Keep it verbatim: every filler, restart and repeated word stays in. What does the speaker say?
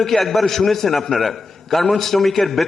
কি একবার শুনেছেন আপনারা গার্মেন্টস শ্রমিকের?